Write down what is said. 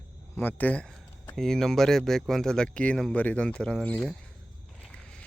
ಮತ್ತು ಈ ನಂಬರೇ ಬೇಕು ಅಂತ ಲಕ್ಕಿ ನಂಬರ್ ಇದೊಂಥರ ನನಗೆ.